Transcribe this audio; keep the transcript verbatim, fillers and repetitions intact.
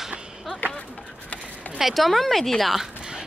Eh, tua mamma è di là.